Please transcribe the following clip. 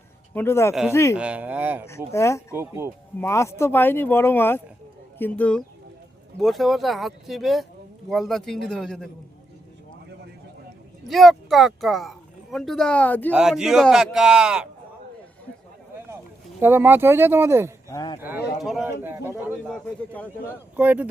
মন্টুদা খুশি? হ্যাঁ, খুব। হ্যাঁ? খুব খুব। মাছ তো পাইনি বড় মাছ, কিন্তু বসে বসে হাত চিপে গলদা চিংড়ি ধরেছে দেখুন। জিও কাকা, মন্টুদা জিও। জিও মন্টুদা। কাকা। দাদা মাছ হয়ে যায় তোমাদের? কই একটু।